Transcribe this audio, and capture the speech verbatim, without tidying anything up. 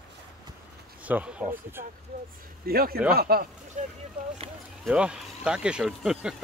So, auf geht's. Ja, genau. Ja, ja, danke schön.